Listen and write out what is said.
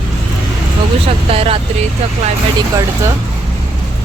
बघू शकताय रात्रीचं क्लायमेट इकडचं.